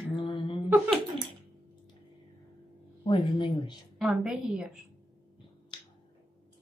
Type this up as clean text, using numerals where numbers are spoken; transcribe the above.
Ой, вже наїлась. Мам, бери, ешь.